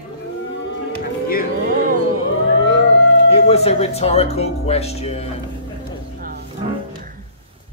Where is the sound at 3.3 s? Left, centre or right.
Left.